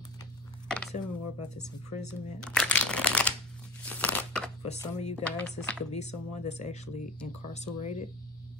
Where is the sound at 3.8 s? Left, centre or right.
Centre.